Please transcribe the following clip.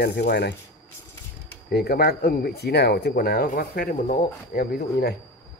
Phía ngoài này thì các bác ưng vị trí nào trên quần áo các bác khoét lên một lỗ. Em ví dụ như này.